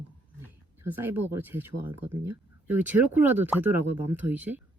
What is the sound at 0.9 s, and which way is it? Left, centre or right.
Speech, centre.